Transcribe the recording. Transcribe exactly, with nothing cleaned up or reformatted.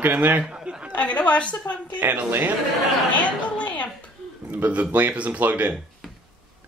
In there? I'm gonna wash the pumpkin. And a lamp? And the lamp. But the lamp isn't plugged in.